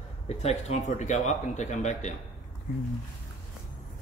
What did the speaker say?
It takes time for it to go up and to come back down.